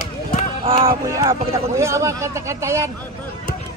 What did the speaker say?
Buhi' pa kita kondisyon. Buhi' kanta-kanta yan.